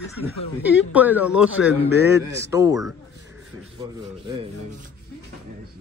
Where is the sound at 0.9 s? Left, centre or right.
Centre.